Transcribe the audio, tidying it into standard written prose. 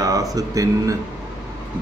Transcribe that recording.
3۔